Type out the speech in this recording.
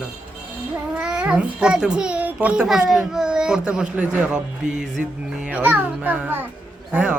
পড়তে বসলে যে রব্বি জিদনি ইলমা, হ্যাঁ।